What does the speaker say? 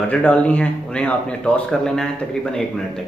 गाजर डालनी है, उन्हें आपने टॉस कर लेना है तकरीबन 1 मिनट तक।